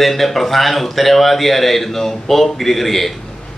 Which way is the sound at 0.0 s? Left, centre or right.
Centre.